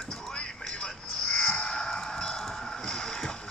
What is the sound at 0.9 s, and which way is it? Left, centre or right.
Frog, centre.